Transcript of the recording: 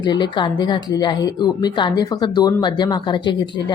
कांदे घातलेले आहे. मी कांदे फक्त 2 मध्यम आकाराचे घेतलेले.